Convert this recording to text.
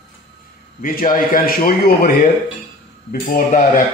which I can show you over here before the.